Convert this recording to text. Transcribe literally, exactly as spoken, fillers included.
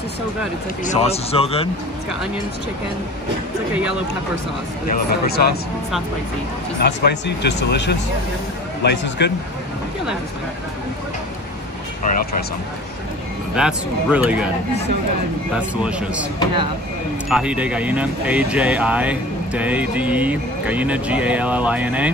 It's so good. It's like a yellow, Sauce is so good. It's got onions, chicken. It's like a yellow pepper sauce. Yellow pepper so sauce? It's not spicy. Just not spicy, just delicious. Lice is good? Yeah, lice is fine. All right, I'll try some. That's really good. So good. That's delicious. Yeah. Ají de gallina, A J I D D E, gallina, G A L L I N A.